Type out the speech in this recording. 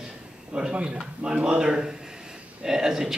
But my mother, as a